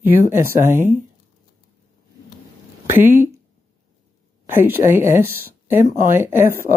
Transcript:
USA. PHASMIFOBIA.